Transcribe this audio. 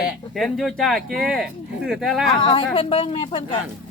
เห็นอยู่จ้าเก้ซื้อแต่ล่าง เอาให้เพิ่นเบิ่งแม่เพิ่นก็